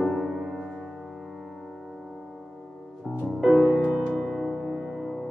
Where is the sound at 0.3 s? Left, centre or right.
Centre.